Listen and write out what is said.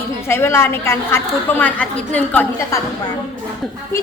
ถึงใช้เวลาในการคัดฟุตประมาณอาทิตย์หนึ่งก่อนที่จะตัดออกมา ที่